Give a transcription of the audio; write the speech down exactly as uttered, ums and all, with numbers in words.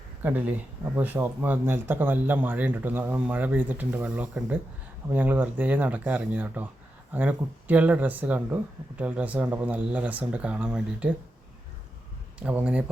കണ്ടില്ലേ? അപ്പോൾ ഷോപ്പ് നിലത്തൊക്കെ നല്ല മഴയുണ്ട് കേട്ടോ. മഴ പെയ്തിട്ടുണ്ട്, വെള്ളമൊക്കെ ഉണ്ട്. അപ്പോൾ ഞങ്ങൾ വെറുതെ നടക്കാൻ ഇറങ്ങിയത് കേട്ടോ. അങ്ങനെ കുട്ടികളുടെ ഡ്രസ്സ് കണ്ടു. കുട്ടികളുടെ ഡ്രസ്സ് കണ്ടപ്പോൾ നല്ല രസമുണ്ട് കാണാൻ വേണ്ടിയിട്ട്. അപ്പോൾ അങ്ങനെ.